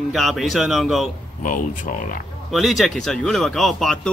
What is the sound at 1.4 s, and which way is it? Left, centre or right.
Speech, left.